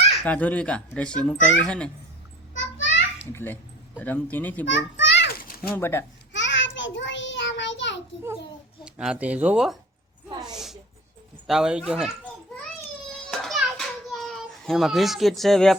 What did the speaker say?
કા ધોરવી કા રસી મુકાવી છે ને, એટલે રમતી નથી બહુ. હું બટા, હા તે જોવો, તાવ આવી ગયો હે. એમાં બિસ્કિટ છે.